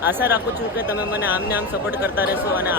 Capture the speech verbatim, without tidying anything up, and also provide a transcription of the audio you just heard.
આશા રાખું છું કે તમે મને આમને આમ સપોર્ટ કરતા રહેશો અને.